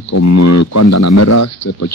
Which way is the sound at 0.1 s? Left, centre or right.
Left.